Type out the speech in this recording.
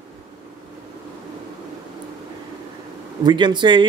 We can say